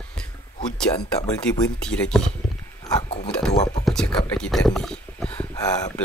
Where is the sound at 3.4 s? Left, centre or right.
Centre.